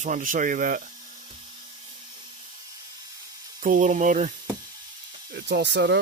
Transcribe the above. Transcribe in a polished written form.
Just wanted to show you that. Cool little motor. It's all set up.